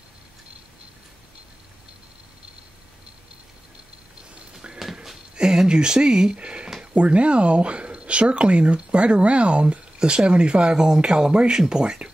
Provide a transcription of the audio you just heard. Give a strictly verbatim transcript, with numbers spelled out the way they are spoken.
And you see, we're now circling right around the seventy-five ohm calibration point.